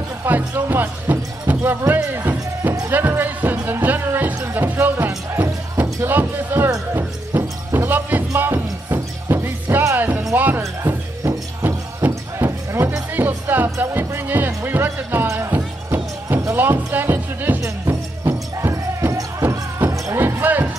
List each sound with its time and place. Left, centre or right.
0.2 s speech: right
2.1 s music: right
15.2 s music: right
17.6 s music: right
19.8 s music: right